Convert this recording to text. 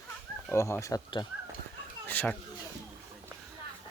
ও হ্যাঁ, 7টা 7।